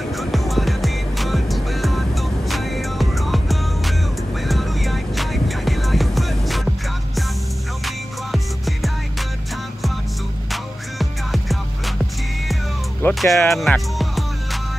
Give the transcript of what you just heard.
รถแกหนัก